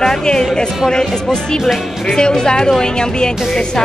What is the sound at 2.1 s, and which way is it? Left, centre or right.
Speech, left.